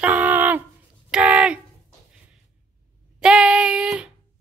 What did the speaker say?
K, D.